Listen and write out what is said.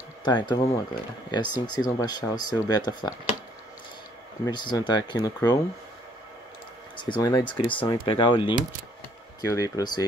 Tá, então vamos lá, galera. É assim que vocês vão baixar o seu Betaflight. Primeiro vocês vão entrar aqui no Chrome. Vocês vão ir na descrição e pegar o link que eu dei pra vocês.